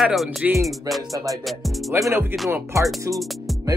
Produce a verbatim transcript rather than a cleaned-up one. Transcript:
On jeans, bro, and stuff like that. Let me know if we can do a part two. Maybe.